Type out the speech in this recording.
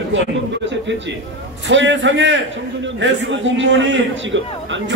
서해상의 해수부 공무원이.